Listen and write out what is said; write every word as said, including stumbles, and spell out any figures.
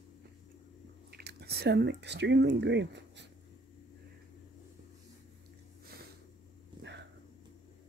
So I'm extremely grateful.